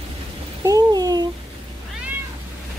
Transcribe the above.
Ooh.